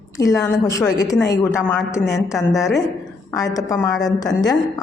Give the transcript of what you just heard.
ಇಲ್ಲ, ನನಗೆ ಹಸಿವು ಆಗೈತಿ, ನಾ ಈಗ ಊಟ ಮಾಡ್ತೀನಿ ಅಂತಂದಾರೆ. ಆಯ್ತಪ್ಪ ಮಾಡಂತಂದೆ.